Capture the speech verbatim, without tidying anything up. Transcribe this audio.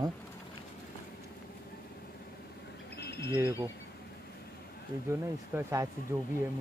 ये देखो, ये जो ना इसका शायद से जो भी है।